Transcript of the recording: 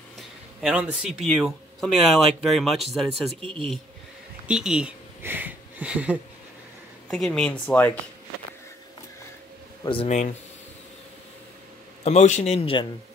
And on the CPU, something that I like very much is that it says EE. EE. I think it means like, what does it mean? Emotion Engine.